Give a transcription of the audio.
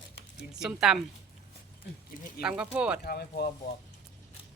กิน ส้มต กินให้อิ่ม ำตำข้าวโพด ข้าวไม่พอบอก